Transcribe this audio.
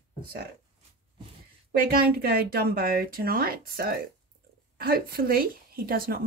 So we're going to go Dumbo tonight, so hopefully he does not.